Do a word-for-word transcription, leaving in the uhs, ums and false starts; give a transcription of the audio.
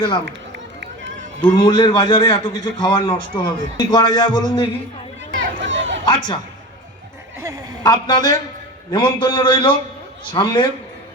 দিলাম। দুর্মূল্যের বাজারে এত কিছু খাবার নষ্ট হবে, কি করা যায় বলুন দেখি। আচ্ছা, আপনাদের নেমন্তন্ন রইল সামনের।